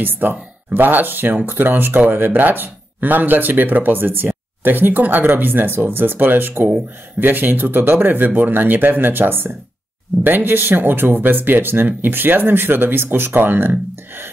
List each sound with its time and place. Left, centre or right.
0.0 s speech: right